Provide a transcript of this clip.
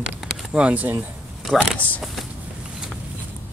Runs in grass.